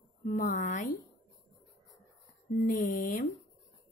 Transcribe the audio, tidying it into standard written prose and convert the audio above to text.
My name.